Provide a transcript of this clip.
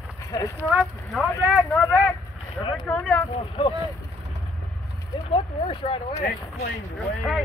It's not bad, not bad. Everybody calm down. It looked worse right away. It flamed way.